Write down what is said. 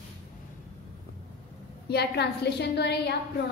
या ट्रान्सलेशनद्वारे या.